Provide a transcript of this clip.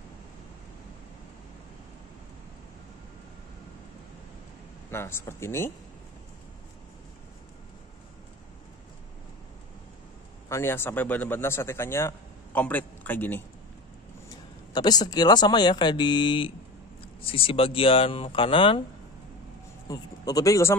Nah, seperti ini. Nah, ini ya, sampai benar-benar settingannya komplit kayak gini. Tapi sekilas sama ya kayak di sisi bagian kanan, tutupnya juga sama.